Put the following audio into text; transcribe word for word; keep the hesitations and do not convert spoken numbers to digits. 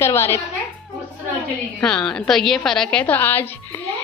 करवा रहे थे। हाँ, तो ये फ़र्क है। तो आज।